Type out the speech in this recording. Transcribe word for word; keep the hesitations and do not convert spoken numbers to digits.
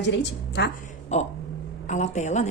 Direitinho, tá? Ó, a lapela, né?